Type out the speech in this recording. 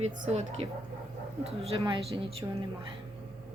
Відсотків. Тут вже майже нічого немає.